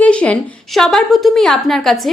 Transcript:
সবার প্রথমেই আপনার কাছে।